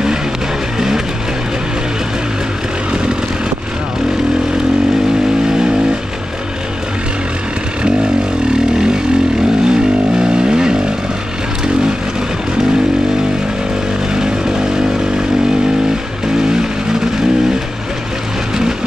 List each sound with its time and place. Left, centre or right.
0.7 s vehicle: centre
9.7 s vehicle: right
14.1 s vehicle: centre